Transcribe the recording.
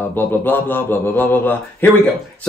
Blah, blah, blah, blah, blah, blah, blah, blah, blah. Here we go.